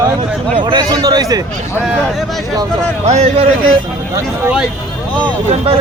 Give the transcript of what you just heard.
অনেক সুন্দর হয়েছে। ভাই, এবার।